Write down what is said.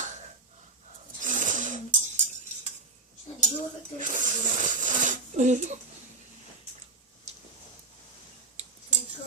응.